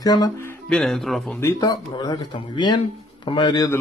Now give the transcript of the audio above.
Funciona. Viene dentro de la fundita, la verdad que está muy bien. La mayoría de